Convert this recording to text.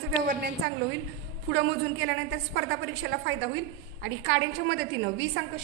व्यवहार ज्ञान चांगलं होईल. पुढं मोजून केल्यानंतर स्पर्धा परीक्षेला फायदा होईल आणि काड्यांच्या मदतीनं 20 अंक.